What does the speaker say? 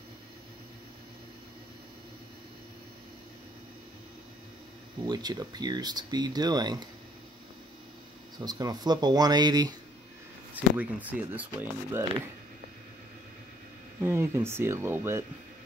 Which it appears to be doing. So it's going to flip a 180. See if we can see it this way any better. Yeah, you can see it a little bit.